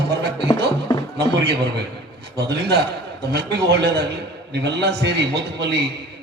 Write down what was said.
ಬರಬೇಕಾಗಿದ್ದು ನಮ್ಮೂರಿಗೆ ಬರಬೇಕು. ಅದರಿಂದ ತಮ್ಮೆಲ್ಲರಿಗೂ ಒಳ್ಳೇದಾಗಲಿ. ನೀವೆಲ್ಲ ಸೇರಿ ಮೋತಕಪಲ್ಲಿ.